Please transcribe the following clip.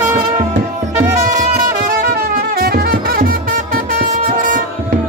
(no speech)